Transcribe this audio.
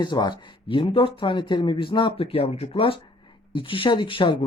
Var. 24 tane terimi biz ne yaptık yavrucuklar? İkişer ikişer.